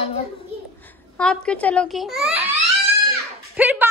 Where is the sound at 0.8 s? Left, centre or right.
Centre.